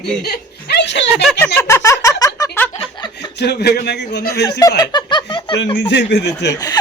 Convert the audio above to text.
এই শালা দেখে না। সে বেগা নাকি গন্ধ বেশি পায়, সে নিজেই বেঁধেছে।